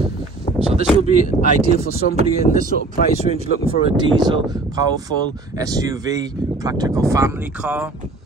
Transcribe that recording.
So this will be ideal for somebody in this sort of price range looking for a diesel, powerful SUV, practical family car.